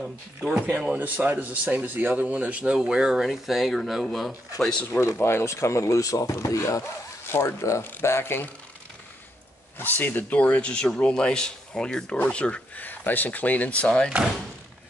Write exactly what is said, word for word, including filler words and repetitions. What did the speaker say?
Um, door panel on this side is the same as the other one. There's no wear or anything, or no uh, places where the vinyl's coming loose off of the uh, hard uh, backing. You see the door edges are real nice. All your doors are nice and clean inside.